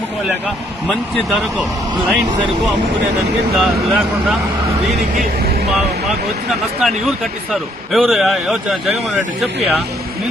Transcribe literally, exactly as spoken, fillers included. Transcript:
అమ్ముకోలేక, మంచి ధరకు లైన్ సరుకు అమ్ముకునేదానికి దా- లేకుండా దీనికి మా- మాకు వచ్చిన నష్టాన్ని ఎవరు కట్టిస్తారు? ఎవరు? ఎవరు? జగన్మోహన్ రెడ్డి చెప్పియా.